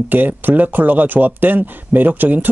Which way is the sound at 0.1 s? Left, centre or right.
Right.